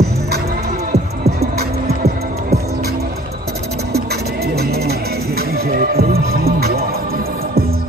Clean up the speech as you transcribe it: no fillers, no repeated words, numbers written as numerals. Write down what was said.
You're now with DJ OG1.